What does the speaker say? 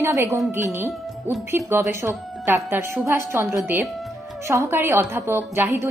বেগম গিনি, উদ্ভিদ গবেষক ডাক্তার সুভাষ চন্দ্র দেব, সহকারী অধ্যাপক জাহিদুল।